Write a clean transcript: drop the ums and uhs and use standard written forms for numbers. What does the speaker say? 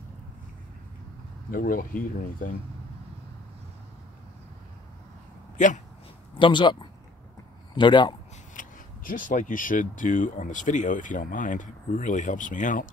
No real heat or anything. Yeah, thumbs up, no doubt. Just like you should do on this video, if you don't mind. It really helps me out.